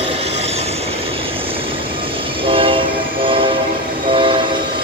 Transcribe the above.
(no speech)